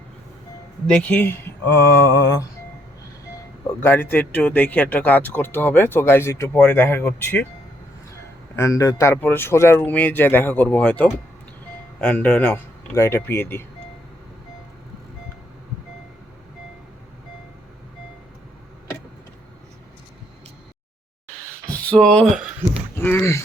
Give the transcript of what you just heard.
দেখি গাড়িতে একটু দেখি একটা কাজ করতে হবে। তো গাইজ একটু পরে দেখা করছি, অ্যান্ড তারপরে সোজা রুমে যা দেখা করবো হয়তো। অ্যান্ড নাও গাড়িটা পিয়ে দিই। সো।